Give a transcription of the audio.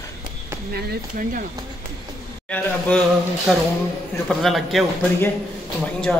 मैंने फ्रेंड जाना। यार अब उसका रूम जो पता लग गया ऊपर ही है, तो वहीं जा।